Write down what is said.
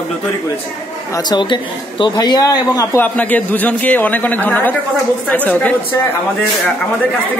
তৈরি করেছি। আচ্ছা, ওকে। তো ভাইয়া এবং আপু, আপনাকে দুজনকে অনেক অনেক ধন্যবাদ। একটা কথা বলতে চাইবো, সেটা হচ্ছে আমাদের কাছ থেকে।